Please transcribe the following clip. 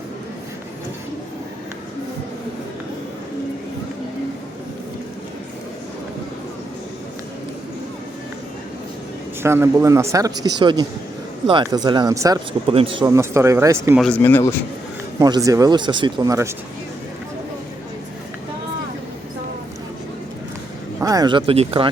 Ще не були на сербській сьогодні. Давайте заглянемо сербську, подивимося, що на староєврейській може змінилося, може з'явилося світло нарешті. А і вже тоді краще.